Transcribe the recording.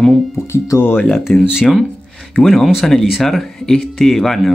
Un poquito la atención. Y bueno, vamos a analizar este banner.